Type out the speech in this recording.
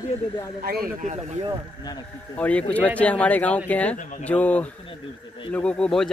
और ये कुछ बच्चे हमारे गांव के हैं जो लोगों को बहुत।